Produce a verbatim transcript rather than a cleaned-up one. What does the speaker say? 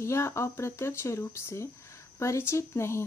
या अप्रत्यक्ष रूप से परिचित नहीं।